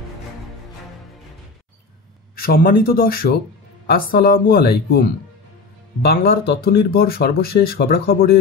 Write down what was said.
সম্মানিত দর্শক, আসসালামু আলাইকুম। বাংলার তথ্যনির্ভর সর্বশেষ খবরাখবরে।